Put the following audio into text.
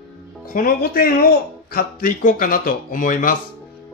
この5点を買っていこうかなと思います。